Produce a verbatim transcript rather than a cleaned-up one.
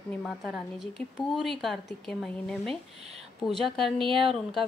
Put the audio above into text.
अपनी माता रानी जी की पूरी कार्तिक के महीने में पूजा करनी है और उनका।